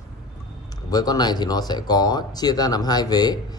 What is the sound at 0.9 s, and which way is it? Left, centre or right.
Speech, centre.